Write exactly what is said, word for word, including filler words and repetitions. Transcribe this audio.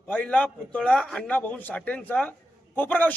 पहिला पुतळा अण्णाभाऊ साठेंचा कोपरगाव.